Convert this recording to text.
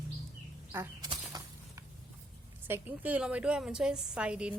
อ่ะ ใส่กิ้งกือลงไปด้วยมันช่วยใส่ดิน